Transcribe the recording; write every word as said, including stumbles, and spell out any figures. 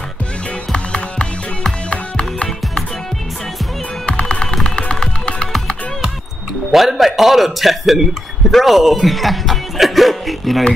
Why did my auto deafen? Bro! You know, you